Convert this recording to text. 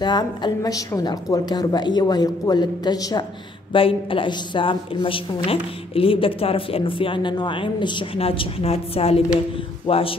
المشحونة. القوة الكهربائية وهي القوة التي تنشأ بين الأجسام المشحونة، اللي هي بدك تعرف لأنه في عندنا نوعين من الشحنات، شحنات سالبة.